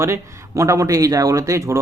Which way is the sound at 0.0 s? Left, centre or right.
Right.